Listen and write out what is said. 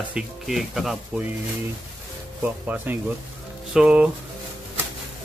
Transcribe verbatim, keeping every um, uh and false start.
Sige kakapoy kuha-kuha sa igot. So.